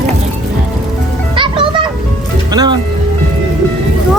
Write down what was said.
Ano?